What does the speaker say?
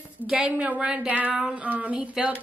Gave me a rundown. He felt